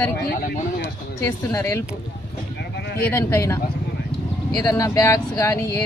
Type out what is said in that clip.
అందరికీ చేస్తున్నారు హెల్ప్. ఏదానికైనా ఏదన్నా బ్యాగ్స్ కానీ.